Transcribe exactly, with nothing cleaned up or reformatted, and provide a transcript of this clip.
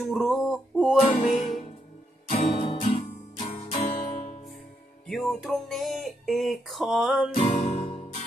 รู้ว่ามี อยู่ตรงนี้อีกคน